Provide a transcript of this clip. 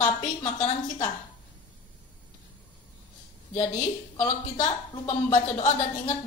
Tapi makanan kita. Jadi, kalau kita lupa membaca doa dan ingat.